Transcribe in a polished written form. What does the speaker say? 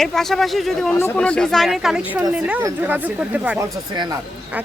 এর পাশাপাশি যদি অন্য কোনো ডিজাইনের কালেকশন নিলেও যোগাযোগ করতে পারে। ফলস আছে এনার।